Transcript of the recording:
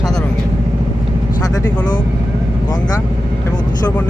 সাদা রঙের। সাদাটি হলো গঙ্গা এবং ধূসর বর্ণের।